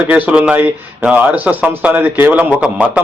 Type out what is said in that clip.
కేసులు ఉన్నాయి. ఆర్ఎస్ఎస్ సంస్థ అనేది కేవలం ఒక మతం.